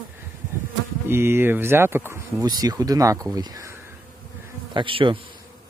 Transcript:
І взяток в усіх одинаковий. Так що.